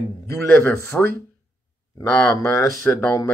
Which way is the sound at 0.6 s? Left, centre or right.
Left.